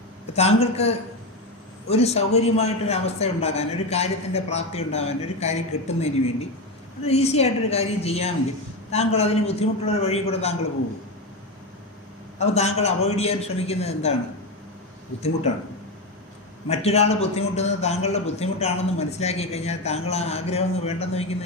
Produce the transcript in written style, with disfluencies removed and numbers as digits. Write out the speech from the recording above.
താങ്കൾക്ക് ഒരു സൗകര്യമായിട്ടൊരു അവസ്ഥ ഉണ്ടാകാൻ, ഒരു കാര്യത്തിന്റെ പ്രാപ്തി ഉണ്ടാകാൻ, ഒരു കാര്യം കിട്ടുന്നതിന് വേണ്ടി ഒരു ഈസി ആയിട്ടൊരു കാര്യം ചെയ്യാമെങ്കിൽ താങ്കൾ അതിന് ബുദ്ധിമുട്ടുള്ള വഴി കൂടെ താങ്കൾ പോകും. അപ്പോൾ താങ്കൾ അവോയ്ഡ് ചെയ്യാൻ ശ്രമിക്കുന്നത് എന്താണ്? ബുദ്ധിമുട്ടാണ്. മറ്റൊരാൾ ബുദ്ധിമുട്ടുന്നത് താങ്കളുടെ ബുദ്ധിമുട്ടാണെന്ന് മനസ്സിലാക്കി കഴിഞ്ഞാൽ താങ്കൾ ആ ആഗ്രഹം അങ്ങ് വേണ്ടെന്ന് വയ്ക്കുന്ന.